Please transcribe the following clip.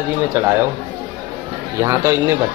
जी में चढ़ायो। यहाँ तो इनने।